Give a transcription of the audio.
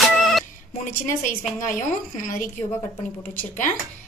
3 சின்ன சைஸ் வெங்காயம் இந்த மாதிரி க்யூபாக கட் பண்ணி போட்டு வச்சுருக்கேன்.